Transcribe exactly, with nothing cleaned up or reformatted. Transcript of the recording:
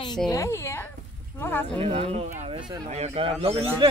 Sí. Inglés y él los hace. Le dan los- a veces los americanos le dan.